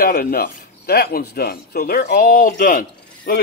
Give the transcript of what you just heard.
Got enough. That one's done. So they're all done. Look.